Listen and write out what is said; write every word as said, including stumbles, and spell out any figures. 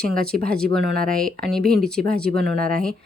शेंगाची भाजी बनवणार आहे आणि भेंडीची भाजी बनवणार आहे.